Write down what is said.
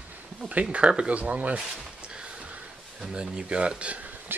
Well, paint and carpet goes a long way. And then you've got